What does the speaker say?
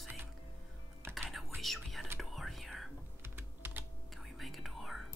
Thing. I kind of wish we had a door here. Can we make a door?